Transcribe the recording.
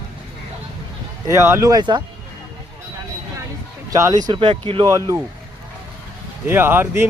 ये आलू कैसा? 40 रुपया किलो आलू. ये हर दिन.